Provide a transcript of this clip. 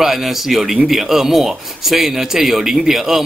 来呢是有0.2摩，所以呢这有0.2。